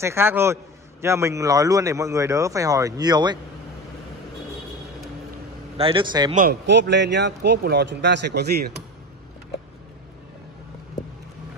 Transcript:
Xe khác thôi. Nhưng mà mình nói luôn để mọi người đỡ phải hỏi nhiều ấy. Đây, Đức sẽ mở cốp lên nhá. Cốp của nó chúng ta sẽ có gì?